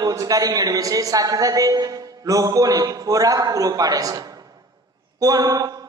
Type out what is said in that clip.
રોજગારી મેળવે છે, સાથે સાથે લોકોને ખોરાક પૂરો પાડે છે. કોણ?